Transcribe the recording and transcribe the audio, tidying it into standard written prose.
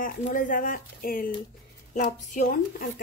No les daba la opción al